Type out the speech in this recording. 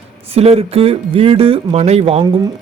சிலருக்கு வீடு மனை வாங்கும்